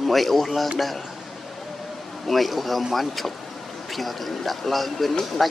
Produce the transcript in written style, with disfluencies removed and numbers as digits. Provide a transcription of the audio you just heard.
មកអីអូសឡើងដែរ ថ្ងៃអូសដល់មិនឈប់ផ្ញើទៅដាក់ឡើងវិញនេះដាច់។